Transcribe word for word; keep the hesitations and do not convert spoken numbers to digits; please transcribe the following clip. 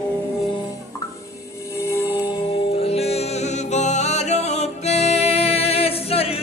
तलवारों पे सर।